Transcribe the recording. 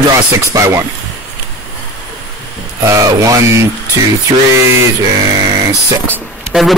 Draw 6 by 1. 1, 2, 3, 6. Everybody.